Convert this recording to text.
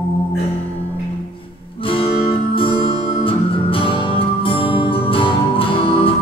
(no speech)